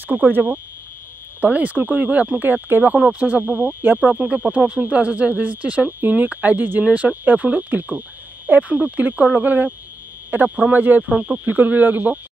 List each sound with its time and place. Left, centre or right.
0.1 s speech: right
11.1 s speech: centre
11.4 s speech: right